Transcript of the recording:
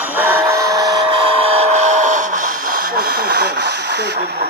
It's still good. It's still good.